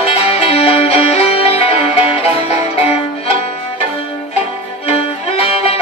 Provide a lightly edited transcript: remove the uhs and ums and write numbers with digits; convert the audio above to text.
(no speech)